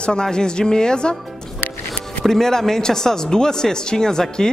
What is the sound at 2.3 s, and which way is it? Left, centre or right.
Speech, centre.